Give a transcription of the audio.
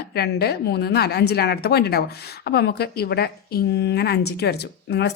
2, 3, 4, 5-ലാണ് അടുത്ത പോയിന്റ് ഉണ്ടാവുക. അപ്പോൾ നമുക്ക് ഇവിടെ ഇങ്ങനെ 5ക്ക് വരച്ചു. നിങ്ങൾ.